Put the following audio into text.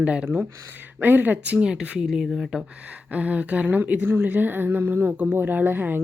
ഉണ്ടായിരുന്നു. ഭയങ്കര ടച്ചിങ് ആയിട്ട് ഫീൽ ചെയ്തു കേട്ടോ. കാരണം ഇതിനുള്ളിൽ നമ്മൾ നോക്കുമ്പോൾ ഒരാൾ ഹാങ്.